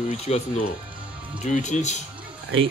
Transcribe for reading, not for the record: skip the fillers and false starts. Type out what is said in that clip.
11月の11日。はい。